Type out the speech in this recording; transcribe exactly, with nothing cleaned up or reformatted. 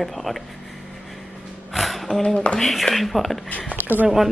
Tripod. I'm gonna go get my tripod because I want.